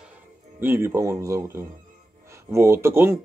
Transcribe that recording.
Ливий, по-моему, зовут его. Вот, так он